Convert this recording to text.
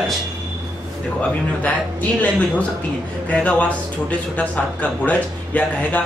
देखो अभी हमने बताया तीन लैंग्वेज हो सकती है, कहेगा वह छोटे छोटा 7 का गुणज, या कहेगा।